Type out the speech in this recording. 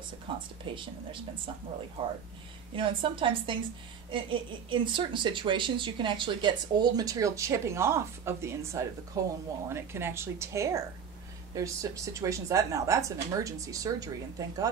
Of constipation and there's been something really hard. You know, and sometimes things, in certain situations, you can actually get old material chipping off of the inside of the colon wall, and it can actually tear. There's situations that, now that's an emergency surgery, and thank God.